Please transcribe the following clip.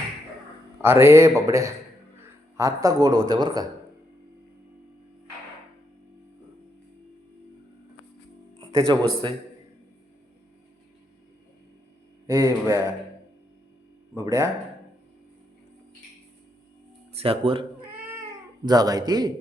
अरे बबड्या, आत्ता गोड होते बरं का. त्याच्या बसतोय. ए बबड्या, बबड्या, सॅकवर जागा आहे ती.